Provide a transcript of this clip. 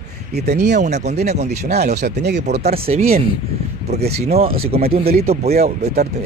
Y tenía una condena condicional, o sea, tenía que portarse bien, porque si no, si cometía un delito podía estar